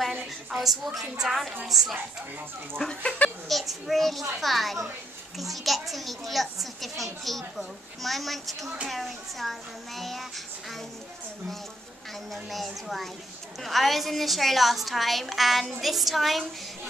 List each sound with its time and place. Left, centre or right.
0.1 s a sound: right
0.6 s a child's voice: centre
3.4 s a child's voice: centre
12.3 s a child's voice: centre